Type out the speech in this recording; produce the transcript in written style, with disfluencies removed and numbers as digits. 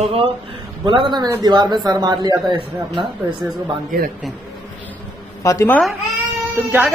को बोला था ना मैंने, दीवार में सर मार लिया था इसने अपना, तो इसलिए इसको बांध के रखते हैं। फातिमा, तुम क्या?